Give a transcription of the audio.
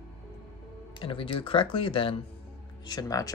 And if we do it correctly, then it should match